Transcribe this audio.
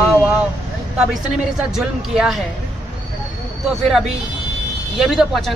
वाह। तो अब इसने मेरे साथ जुल्म किया है तो फिर अभी ये भी तो पहुंचा।